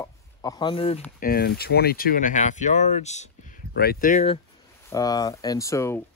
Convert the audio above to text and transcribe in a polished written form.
122 and a half yards right there. And so